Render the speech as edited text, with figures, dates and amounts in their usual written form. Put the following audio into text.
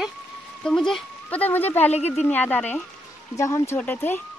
तो मुझे पता है, मुझे पहले के दिन याद आ रहे हैं जब हम छोटे थे।